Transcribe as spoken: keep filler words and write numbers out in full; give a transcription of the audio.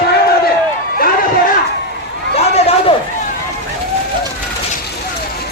जाऊ दे, जाऊ दे, सोडा. जाऊ दे, जाऊ दे.